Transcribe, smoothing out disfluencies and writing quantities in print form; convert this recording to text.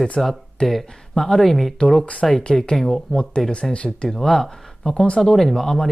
接あって、ある意味泥臭い経験を持っている選手っていうのは、コンサドーレにもあまり